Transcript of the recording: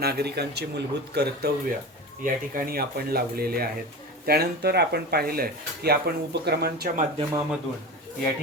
नागरिकांचे मूलभूत कर्तव्य या ठिकाणी आपण लावलेले आहेत. त्यानंतर आपण पाहिलं आहे की आपण उपक्रमांच्या माध्यमामधून या.